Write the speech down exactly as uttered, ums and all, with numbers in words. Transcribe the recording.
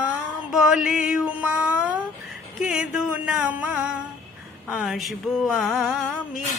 বলে উমা কেঁদো না মা, আসবো আমি।